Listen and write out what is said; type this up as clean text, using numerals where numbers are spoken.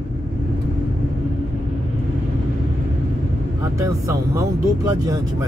Atenção, mão dupla adiante, mas